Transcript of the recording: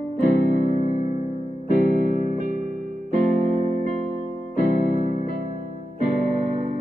(no speech)